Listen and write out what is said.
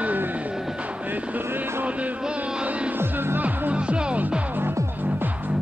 E Treno The Voice la console.